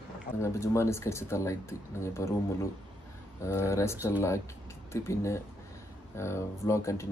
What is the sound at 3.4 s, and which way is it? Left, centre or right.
Speech, centre.